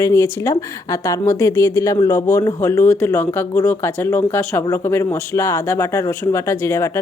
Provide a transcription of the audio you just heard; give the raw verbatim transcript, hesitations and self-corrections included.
নিয়েছিলাম। আর তার মধ্যে দিয়ে দিলাম লবণ, হলুদ, লঙ্কা গুঁড়ো, কাঁচা লঙ্কা, সব রকমের মশলা, আদা বাটা, রসুন বাটা, জিরে বাটা।